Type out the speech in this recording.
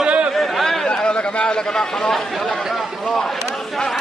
يلا يا جماعة، يلا يا جماعة، خلاص، يلا يا جماعة، خلاص.